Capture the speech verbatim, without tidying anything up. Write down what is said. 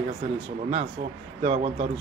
Hacer el solonazo, te va a aguantar un